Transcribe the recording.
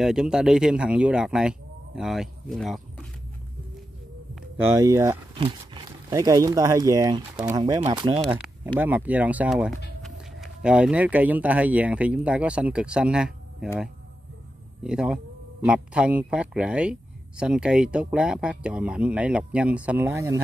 Giờ chúng ta đi thêm thằng vua đọt này. Rồi vua đọt. Rồi thấy cây chúng ta hơi vàng, còn thằng bé mập nữa rồi, thằng bé mập giai đoạn sau rồi. Rồi nếu cây chúng ta hơi vàng thì chúng ta có xanh cực xanh ha. Rồi vậy thôi. Mập thân phát rễ, xanh cây tốt lá, phát chồi mạnh, nảy lọc nhanh, xanh lá nhanh.